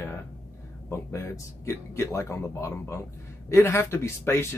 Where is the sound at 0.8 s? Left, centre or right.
Left.